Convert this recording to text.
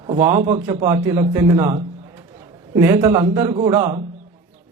వామపక్ష పార్టీలకు చెందిన నేతలందరూ కూడా.